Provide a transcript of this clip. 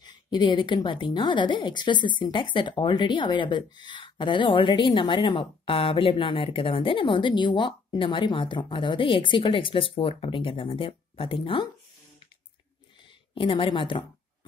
இது எதுக்குன்னு பார்த்தீங்கன்னா, அதாவது express syntax that already available. அதாவது ஆல்ரெடி இந்த மாதிரி நம்ம அவைலபிளான இருக்கிறத வந்து நம்ம வந்து நியூவாக இந்த மாதிரி மாற்றுறோம். அதாவது x equal x plus 4 அப்படிங்கிறத வந்து பார்த்தீங்கன்னா இந்த மாதிரி மாற்றுறோம்.